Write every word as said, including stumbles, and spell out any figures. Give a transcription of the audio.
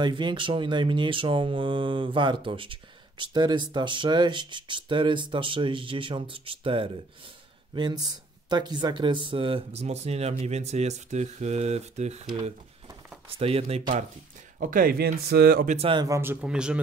Największą i najmniejszą wartość. czterysta sześć, czterysta sześćdziesiąt cztery. Więc taki zakres wzmocnienia mniej więcej jest w tych, w tych, z tej jednej partii. Ok, więc obiecałem Wam, że pomierzymy.